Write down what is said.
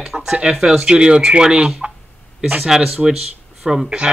To FL Studio 20. This is how to switch from.